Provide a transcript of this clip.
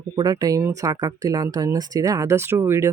ಕೂಡ ಟೈಮ್ ಸಾಕಾಗ್ತಿಲ್ಲ ಅಂತ ಅನ್ನಿಸ್ತಿದೆ. ಆದಷ್ಟು ವೀಡಿಯೋಸ್.